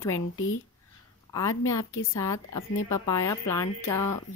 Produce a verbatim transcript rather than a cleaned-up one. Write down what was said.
Twenty. आज मैं आपके साथ अपने पपाया प्लांट का।